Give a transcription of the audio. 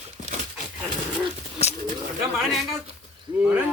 పడని ఏం కాదు.